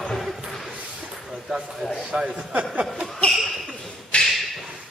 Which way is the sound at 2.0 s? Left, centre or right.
Right.